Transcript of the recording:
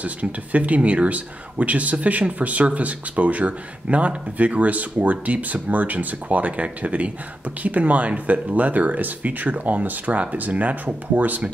Resistant to 50 meters, which is sufficient for surface exposure, not vigorous or deep submergence aquatic activity, but keep in mind that leather, as featured on the strap, is a natural porous material.